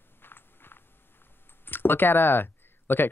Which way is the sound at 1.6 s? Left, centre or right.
Left.